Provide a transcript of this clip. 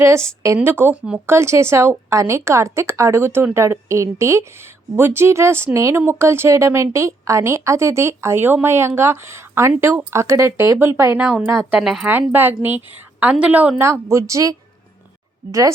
Dress ఎందుకు ముక్కలు చేశావు అని కార్తిక్ అడుగుతుంటాడు. ఏంటి బుజ్జి డ్రెస్ నేను ముక్కలు చేయడం ఏంటి అని అతిథి అయోమయంగా అంటూ అక్కడ టేబుల్ పైన ఉన్న తన హ్యాండ్ బ్యాగ్ని అందులో ఉన్న బుజ్జి డ్రెస్.